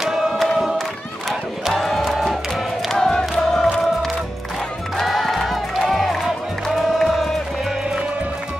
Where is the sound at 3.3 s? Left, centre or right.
Centre.